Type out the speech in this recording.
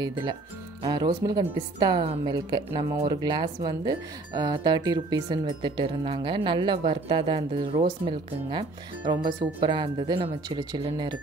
இதில் rose milk and pista milk நம்ம ஒரு கிளாஸ் வந்து 30 ருபீஸ்ன்னு விற்றுட்டு இருந்தாங்க. நல்ல வர்த்தாக தான் இருந்தது. ரோஸ் மில்க்குங்க ரொம்ப சூப்பராக இருந்தது. நம்ம சில்லு சில்லுன்னு.